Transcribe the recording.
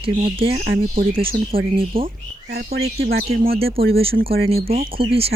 মধ্যে আমি পরিবেশন করে নিব। তারপর একটি বাটির মধ্যে পরিবেশন করে নিব। খুবই।